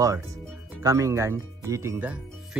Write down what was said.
Birds coming and eating the fish.